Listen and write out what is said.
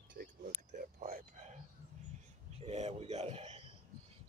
Take a look at that pipe. Yeah, we got to.